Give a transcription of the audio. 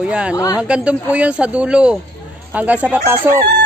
Yan, oh, hanggang doon po yun sa dulo. Hanggang sa papasok.